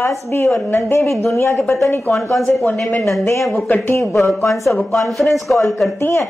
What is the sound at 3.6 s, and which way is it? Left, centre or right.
Speech, left.